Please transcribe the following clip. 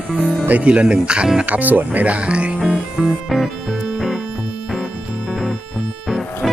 ได้ทีละหนึ่งคันนะครับ ส่วนไม่ได้